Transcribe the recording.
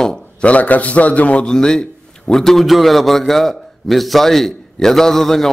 చాలా కష్టసాధ్యమవుతుంది. వృత్తి ఉద్యోగాల పరంగా మీ స్థాయి యథాతథంగా.